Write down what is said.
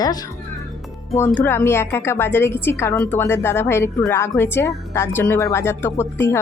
বন্ধুরা, আমি একা একা বাজারে গেছি, কারণ তোমাদের দাদা ভাইয়ের একটু রাগ হয়েছে, তার জন্য এবার বাজার তো করতেই হবে।